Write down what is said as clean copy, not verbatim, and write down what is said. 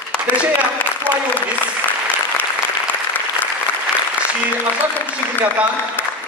De aceea, tu ai un vis și așa cum și dumneata,